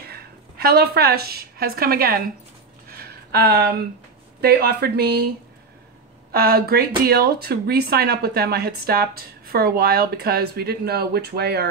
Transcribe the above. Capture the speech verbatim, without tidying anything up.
HelloFresh has come again. Um, they offered me a great deal to re-sign up with them. I had stopped for a while because we didn't know which way our